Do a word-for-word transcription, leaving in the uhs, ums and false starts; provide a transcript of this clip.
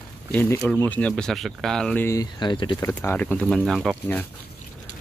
Ini ulmusnya besar sekali, saya jadi tertarik untuk menyangkoknya.